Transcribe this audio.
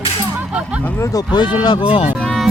안 그래도 보여주려고.